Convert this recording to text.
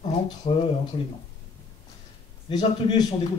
entre les membres. Les ateliers sont découpés.